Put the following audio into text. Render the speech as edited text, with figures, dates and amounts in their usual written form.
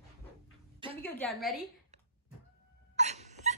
Let me go down. Ready?